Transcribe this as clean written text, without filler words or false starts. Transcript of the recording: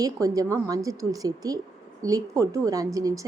கொஞ்சமாக மஞ்சத்தூள் சேர்த்தி லிட் போட்டு ஒரு 5 நிமிஷம்.